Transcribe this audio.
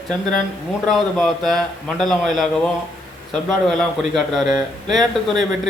சந்திரன் மூன்றாவது பாவத்தை மண்டலம் வாயிலாகவும் சப்ளாடு வாயிலாகவும் குறிக்காட்டுறாரு. விளையாட்டுத்துறை வெற்றி.